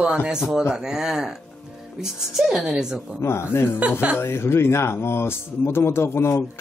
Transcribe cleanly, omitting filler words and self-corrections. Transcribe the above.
はね、そうだね。ちっちゃいよね、冷蔵庫。まあね、もう古い古いな。もう、もともとこの